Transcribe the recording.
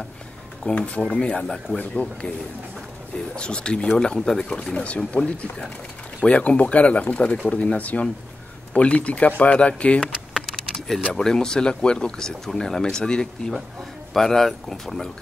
Conforme al acuerdo que suscribió la Junta de Coordinación Política. Voy a convocar a la Junta de Coordinación Política para que elaboremos el acuerdo que se turne a la mesa directiva para, conforme a lo que